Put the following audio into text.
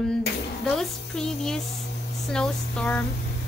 Those previous snowstorm.